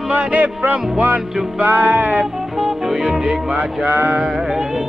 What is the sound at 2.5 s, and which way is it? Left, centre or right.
Music, centre.